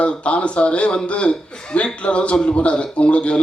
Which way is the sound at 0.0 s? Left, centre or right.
Left.